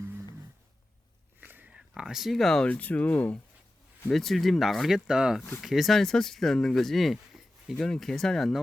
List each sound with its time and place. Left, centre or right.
1.4 s a sound: right
2.0 s speech: centre
2.6 s speech: centre
4.1 s speech: centre